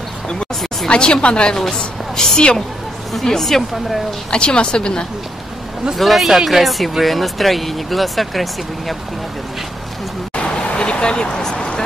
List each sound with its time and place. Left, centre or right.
0.8 s a woman's voice: left
1.6 s a woman's voice: centre
4.3 s speech: left
5.9 s speech: centre
10.3 s vehicle: left